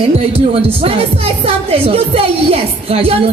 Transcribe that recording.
They do understand. When you say something, you say yes. Guys, you